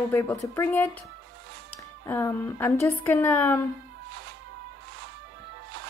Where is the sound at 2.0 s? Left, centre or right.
Centre.